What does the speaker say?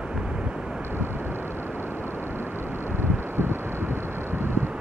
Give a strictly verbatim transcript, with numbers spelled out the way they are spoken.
(no speech)